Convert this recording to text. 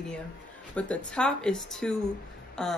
But the top is too